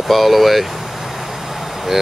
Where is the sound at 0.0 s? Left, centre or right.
Centre.